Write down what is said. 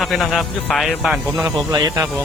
ครับพี่น้องครับอยู่ฝ่ายบ้านผมนะครับผมละเอียดครับผม